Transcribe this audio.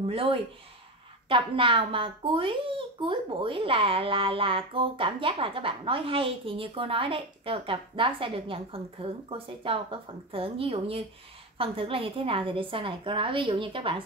Lui. Cặp nào mà cuối cuối buổi là cô cảm giác là các bạn nói hay thì như cô nói đấy, cặp đó sẽ được nhận phần thưởng. Cô sẽ cho cái phần thưởng, ví dụ như phần thưởng là như thế nào thì để sau này cô nói. Ví dụ như các bạn.